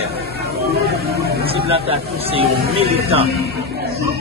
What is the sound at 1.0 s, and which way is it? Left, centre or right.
Vehicle, right.